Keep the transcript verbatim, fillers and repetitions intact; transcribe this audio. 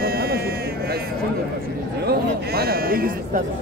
Yo'q, mana.